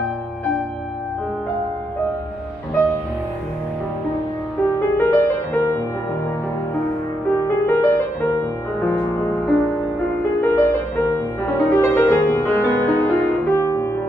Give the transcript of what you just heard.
(no speech)